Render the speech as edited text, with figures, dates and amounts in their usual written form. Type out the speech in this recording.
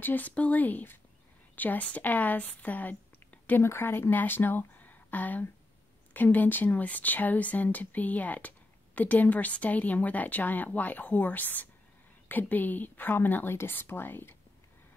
Just believe, just as the Democratic National Convention was chosen to be at the Denver Stadium where that giant white horse could be prominently displayed.